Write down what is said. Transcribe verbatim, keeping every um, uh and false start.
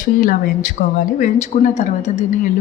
ఇలా వేయించుకోవాలి. వేయించుకున్న తర్వాత దీన్ని.